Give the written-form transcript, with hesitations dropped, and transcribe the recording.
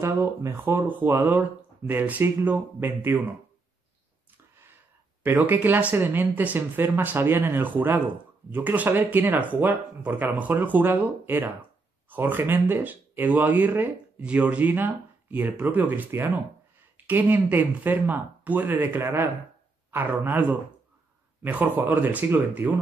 Mejor jugador del siglo XXI. Pero ¿qué clase de mentes enfermas habían en el jurado? Yo quiero saber quién era el jurado, porque a lo mejor el jurado era Jorge Méndez, Edu Aguirre, Georgina y el propio Cristiano. ¿Qué mente enferma puede declarar a Ronaldo mejor jugador del siglo XXI?